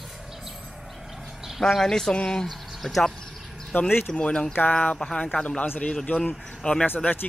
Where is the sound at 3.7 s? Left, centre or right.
Left.